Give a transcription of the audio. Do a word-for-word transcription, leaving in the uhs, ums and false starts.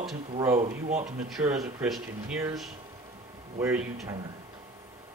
To grow, if you want to mature as a Christian, here's where you turn.